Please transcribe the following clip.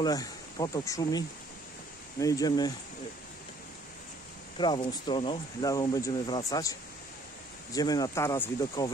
Potok szumi. My idziemy prawą stroną, lewą będziemy wracać. Idziemy na taras widokowy.